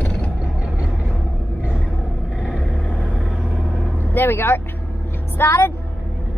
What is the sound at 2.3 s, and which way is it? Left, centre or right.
Vehicle, centre.